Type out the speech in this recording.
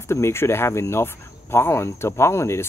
To make sure they have enough pollen to pollinate it.